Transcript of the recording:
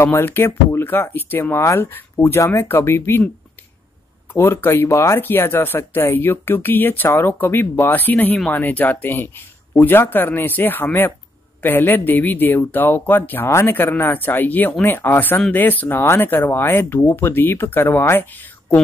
कमल के फूल का इस्तेमाल पूजा में कभी भी और कई बार किया जा सकता है, क्योंकि ये चारों कभी बासी नहीं माने जाते हैं। पूजा करने से हमें पहले देवी देवताओं का ध्यान करना चाहिए, उन्हें आसन दे, स्नान करवाए, धूप दीप करवाए।